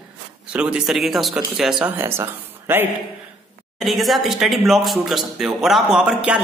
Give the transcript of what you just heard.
चलो कुछ इस तरीके का, उसके बाद कुछ ऐसा ऐसा, राइट। तरीके से आप study blog shoot कर सकते हो और आप वहां पर क्या।